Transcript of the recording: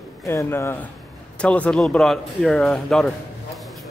And tell us a little bit about your daughter.